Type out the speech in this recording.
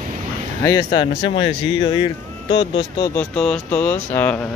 Ahí está, nos hemos decidido ir todos, todos, todos, todos a